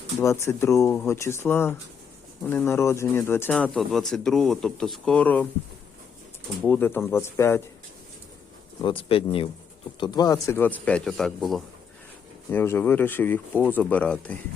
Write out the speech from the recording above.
22 числа вони народжені, 20, 22, тобто скоро буде там 25 днів. Тобто 20-25 отак було. Я вже вирішив їх позабирати.